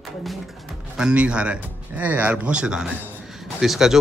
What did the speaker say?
पन्नी खा रहा है। ए यार बहुत शैतान है। तो इसका जो